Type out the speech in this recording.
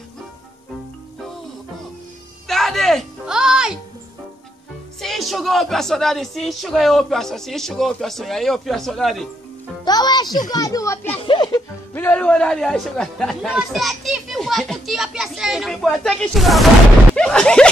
Oh, oh. Daddy! Oi! See sugar up yah so, Daddy. See sugar up yah so. See sugar up yah so. Yeah, up yah so, Daddy. So weh sugar do up yah so? Mi nuh know, Daddy, a sugar. Yuh know seh a thief boy put it up yah so, yuh know. Thief boy, take the sugar, boy.